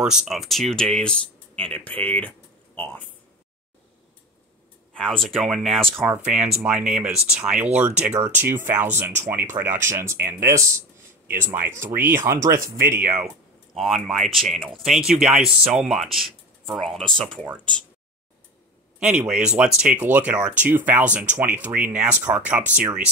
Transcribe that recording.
Course of 2 days, and it paid off. How's it going, NASCAR fans? My name is Tyler Digger 2020 Productions, and this is my 300th video on my channel. Thank you guys so much for all the support. Anyways, let's take a look at our 2023 NASCAR Cup Series.